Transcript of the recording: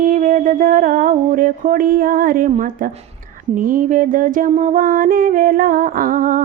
નિવેદ ધરાવું રે ખોડિયાર માતા, નિવેદ જમવાને વેલા.